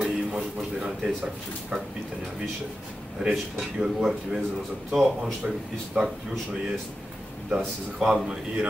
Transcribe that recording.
I može možda i ravnateljica ako će kakva pitanja više reći i odgovoriti vezano za to. Ono što je isto tako ključno jest da se zahvalimo i